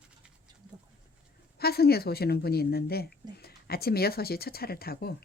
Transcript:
화성에서 오시는 분이 있는데 네. 아침에 6시 첫 차를 타고.